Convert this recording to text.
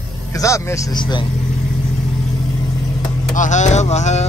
Because I miss this thing. I have.